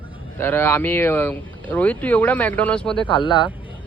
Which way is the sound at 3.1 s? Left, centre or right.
Centre.